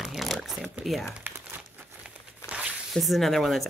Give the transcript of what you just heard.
Handwork sample. Yeah. This is another one that's